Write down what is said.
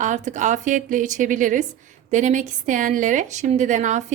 Artık afiyetle içebiliriz. Denemek isteyenlere şimdiden afiyet.